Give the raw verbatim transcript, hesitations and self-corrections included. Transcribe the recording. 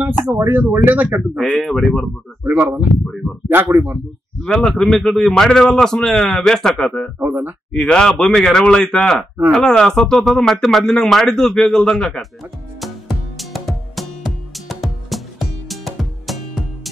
ಕೀಟನಾಶಕ ಹೊಡೆಯೋದು ಒಳ್ಳೇದ ಕೆಟ್ಟದ? ಏ ಹೊಡಿಬಾರ್ದು. ಹೊಡಿಬಾರ್ದಲ್ಲ? ಹೊಡಿಬಾರ್ದು. ಯಾಕೆ ಹೊಡಿಬಾರ್ದು? ಇವೆಲ್ಲ ಕ್ರಿಮಿ ಕೀಟ ಮಾಡಿದವೆಲ್ಲ ಸುಮ್ನೆ ವೇಸ್ಟ್ ಆಕತ್ತೆ. ಹೌದಲ್ಲ? ಈಗ ಭೂಮಿಗೆ ಎರೆಹುಳ ಐತಾ ಎಲ್ಲ ಸತ್ತೋತಂದ್ರೆ ಮತ್ತೆ ಮೊದ್ಲಿನಂಗ್ ಮಾಡಿದ್ದು ಉಪಯೋಗ ಇಲ್ದಂಗ ಆಕತ್ತೆ.